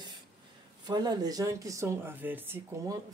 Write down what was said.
Voilà les gens qui sont avertis. Comment